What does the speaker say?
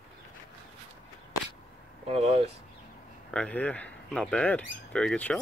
One of those. Right here. Not bad. Very good shot.